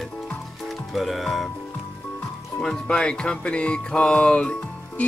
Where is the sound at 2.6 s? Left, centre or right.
Centre.